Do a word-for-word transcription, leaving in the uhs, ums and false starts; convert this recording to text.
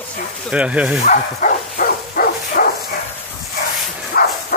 Yeah, yeah, yeah.